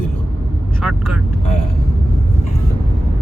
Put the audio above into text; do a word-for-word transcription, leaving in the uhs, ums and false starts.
দিল। শর্টকাট। হ্যাঁ।